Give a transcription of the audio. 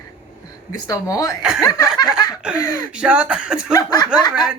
Gusto mo? Shout out to mga friend.